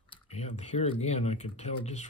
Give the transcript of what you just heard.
Yeah, here again, I can tell just